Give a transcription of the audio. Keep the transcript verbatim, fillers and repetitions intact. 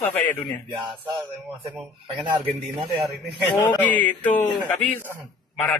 Apa ya dunia? Biasa, saya mau, saya mau pengennya Argentina deh hari ini. Oh gitu. Tapi Maradona.